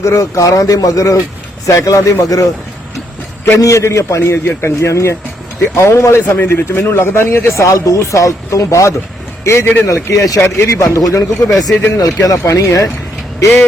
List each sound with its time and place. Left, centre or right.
0.0 s a man's voice: left
3.6 s a man's voice: left
10.4 s speech: left
10.9 s a man's voice: left
11.7 s speech: left
12.2 s a man's voice: left